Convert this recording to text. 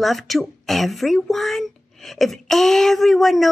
Love to everyone? If everyone